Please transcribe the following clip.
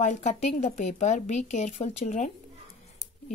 While cutting the paper, be careful children.